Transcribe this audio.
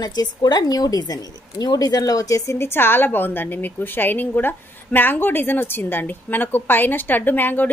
వచ్చేసి కూడా new design. ఇది న్యూ డిజైన్లో వచ్చేసింది, చాలా బాగుందండి. మీకు షైనింగ్ కూడా మ్యాంగో డిజైన్ వచ్చిందండి. మనకు పైన స్టడ్ మ్యాంగో.